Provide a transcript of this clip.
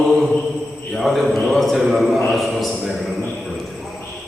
ಯಾವುದೇ ಭರವಸೆಗಳನ್ನು, ಆಶ್ವಾಸನೆಗಳನ್ನು ಕೊಡುತ್ತಿಲ್ಲ.